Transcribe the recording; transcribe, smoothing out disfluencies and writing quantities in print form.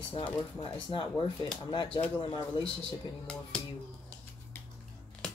It's not worth it. I'm not juggling my relationship anymore for you.